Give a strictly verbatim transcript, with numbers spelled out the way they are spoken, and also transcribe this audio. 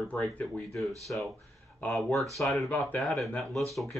Break that we do. So uh, we're excited about that, and that list will continue.